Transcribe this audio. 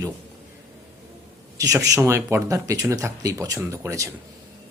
যে সবসময় পর্দার পেছনে থাকতেই পছন্দ করেছেন।